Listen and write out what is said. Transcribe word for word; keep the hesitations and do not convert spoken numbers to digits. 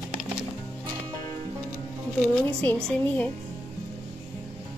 दोनों ही same same ही है।